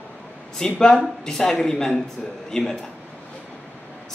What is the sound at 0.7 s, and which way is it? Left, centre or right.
Speech, centre.